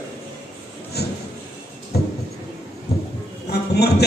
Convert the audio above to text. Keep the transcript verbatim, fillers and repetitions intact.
నా కుమార్తె.